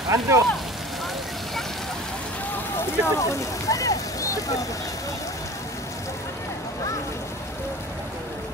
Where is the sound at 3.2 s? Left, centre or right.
Left.